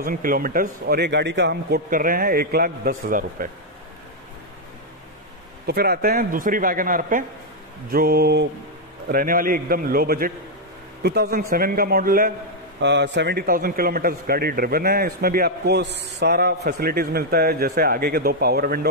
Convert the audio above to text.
Kilometres और ये गाड़ी का हम कोट कर रहे हैं 1,10,000 रुपए। तो फिर आते हैं दूसरी वैगन are पे जो रहने वाली एकदम लो बजट, 2007 का मॉडल है, 70,000 किलोमीटर्स गाड़ी ड्रिवन है। इसमें भी आपको सारा फैसिलिटीज मिलता है, जैसे आगे के दो पावर विंडो।